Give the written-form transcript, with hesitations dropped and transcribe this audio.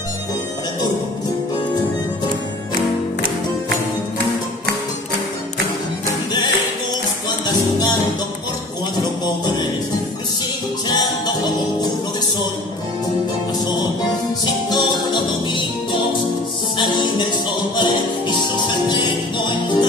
Para el turco. De gusto anda jugando por cuatro pobres, cinchando como un burro de sol a sol. Si todos los domingos salí del sobre y yo ya tengo el